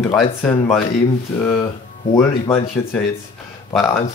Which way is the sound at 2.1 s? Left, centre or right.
Centre.